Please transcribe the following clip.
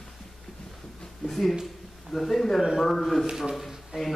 You see, the thing that emerges from Amos